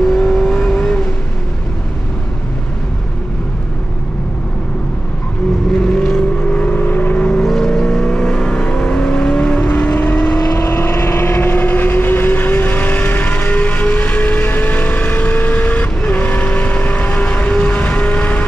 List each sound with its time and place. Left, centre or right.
0.1 s vehicle: centre
5.8 s vehicle: centre
6.6 s vehicle: left
10.4 s vehicle: left